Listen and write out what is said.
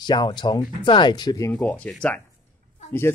小虫在吃苹果，写在，你写。